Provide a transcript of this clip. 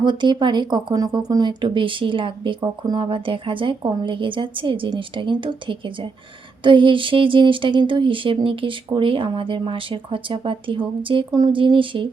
হতেই পারে কখনো কখনো একটু বেশি লাগবে, কখনো আবার দেখা যায় কম লেগে যাচ্ছে, জিনিসটা কিন্তু থেকে যায়। তো সেই জিনিসটা কিন্তু হিসেব নিকেশ করেই আমাদের মাসের খরচাপাতি হোক, যে কোনো জিনিসই।